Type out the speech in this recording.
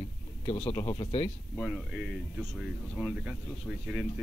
Que vosotros ofrecéis. Bueno, yo soy José Manuel de Castro, soy gerente.